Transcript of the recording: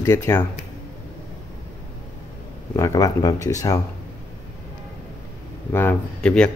Tiếp theo và các bạn bấm chữ sau. Và cái việc.